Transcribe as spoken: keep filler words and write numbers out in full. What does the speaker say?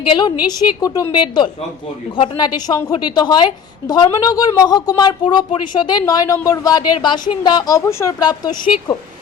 গেল নিশি কুটুম্বের দল। ঘটনাটি সংঘটিত হয় ধর্মনগর মহকুমার পুর পরিষদের নয় নম্বর ওয়ার্ডের বাসিন্দা অবসরপ্রাপ্ত শিক্ষক।